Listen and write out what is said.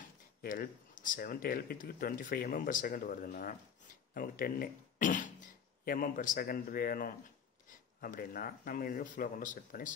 70 எல்பிக்கு 25 mm per second வருதுன்னா நமக்கு 10 mm per second வேணும் அப்படின்னா நம்ம இது ஃப்ளோ கொண்டு செட் பண்ணி.